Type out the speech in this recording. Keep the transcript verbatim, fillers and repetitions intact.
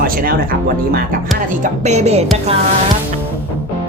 Channel นะครับ วันนี้มากับ ห้า นาทีกับเบเบดนะครับ